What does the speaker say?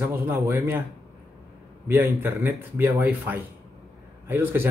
Una bohemia vía internet, vía Wi-Fi. Ahí los que se